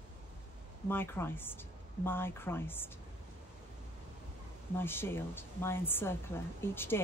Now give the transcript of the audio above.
My Christ, my Christ, my shield, my encircler, each day.